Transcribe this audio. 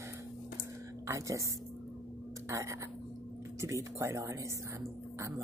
To be quite honest, I'm